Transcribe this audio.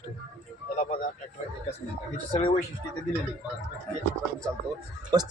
त्याला बघा, ट्रॅक्टर एकच मिनिट. ह्याचे सगळे वैशिष्ट्य इथे दिलेले आहेत बघा. पर्यंत चालतो.